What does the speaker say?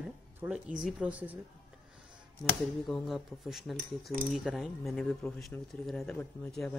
है। थोड़ा easy process है, मैं फिर भी कहूँगा आप प्रोफेशनल के थ्रू ही कराएं। मैंने भी प्रोफेशनल के थ्रू कराया था, बट मुझे अब।